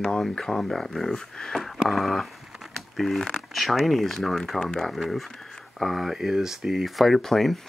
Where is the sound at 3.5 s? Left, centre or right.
Centre.